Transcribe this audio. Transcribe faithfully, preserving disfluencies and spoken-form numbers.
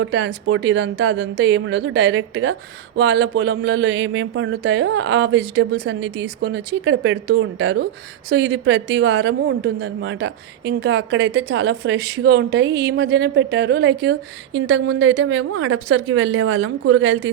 Transport ఇదంతా అదంతా ఏముండదు. డైరెక్ట్గా వాళ్ళ పొలంలలో ఏమేమి పండుతాయో ఆ వెజిటేబుల్స్ అన్నీ తీసుకొని వచ్చి ఇక్కడ పెడుతూ ఉంటారు. సో ఇది ప్రతి వారము ఉంటుందన్నమాట. ఇంకా అక్కడైతే చాలా ఫ్రెష్గా ఉంటాయి. ఈ మధ్యనే పెట్టారు. లైక్ ఇంతకుముందు అయితే మేము హడప్సర్కి వెళ్ళే వాళ్ళం కూరగాయలు.